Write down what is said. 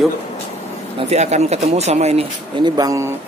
Yuk. Nanti akan ketemu sama ini. Ini Bang.